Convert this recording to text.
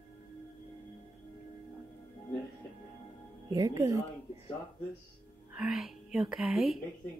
You're good. Stop this. All right, you okay?